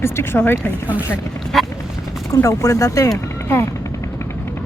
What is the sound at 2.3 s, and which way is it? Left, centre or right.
Speech, left.